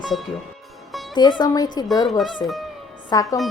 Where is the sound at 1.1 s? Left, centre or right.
Centre.